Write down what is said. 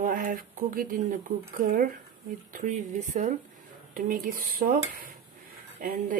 I have cooked it in the cooker with 3 whistles to make it soft, and the